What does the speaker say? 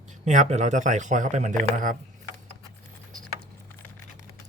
นี่ครับเดี๋ยวเราจะใส่คอยเข้าไปเหมือนเดิมนะครับ